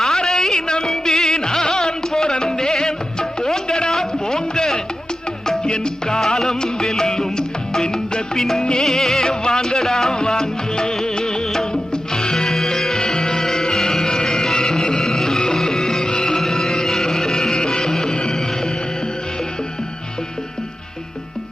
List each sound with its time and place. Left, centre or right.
0.0 s music: centre